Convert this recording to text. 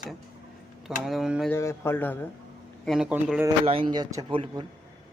তো আমাদের অন্য জায়গায় ফল্ট হবে। এখানে কন্ট্রোলারের লাইন যাচ্ছে ফুল ফুল।